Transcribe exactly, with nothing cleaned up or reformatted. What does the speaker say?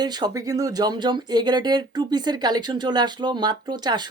শপে কিন্তু জমজম এ গ্রেডের টু পিসের কালেকশন চলে আসলো মাত্র চারশো।